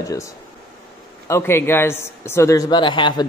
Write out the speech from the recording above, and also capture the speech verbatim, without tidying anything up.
Edges. Okay guys, so there's about a half a